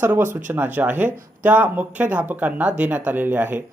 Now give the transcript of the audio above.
सर्व सूचना ज्या आहे त्या मुख्याध्यापकांना देण्यात आलेल्या आहे.